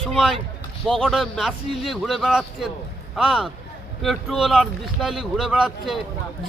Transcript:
সময় পকেটে ম্যাসিল নিয়ে ঘুরে বেড়াচ্ছেন, হ্যাঁ, পেট্রোল আর ডিসলাইলে ঘুরে বেড়াচ্ছে।